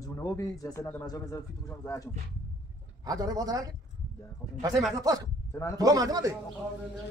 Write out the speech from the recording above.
جنوبی جسد در مجال بذار فیت بوشم زهر چون. هر داره با درک. پس مردم پاس کن. تو مردم بده.